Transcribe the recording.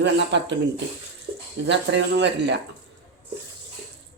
വന്നാൽ 10 മിനിറ്റ്. ഇത് അത്രയൊന്നും വരില്ല.